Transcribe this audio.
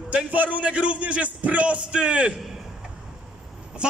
Ten warunek również jest prosty.